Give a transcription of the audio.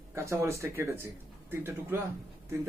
কাঁচামরিচটা কেটেছি তিনটা টুকরা, তিনটা।